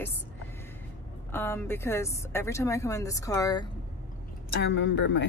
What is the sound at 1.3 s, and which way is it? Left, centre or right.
Speech, centre.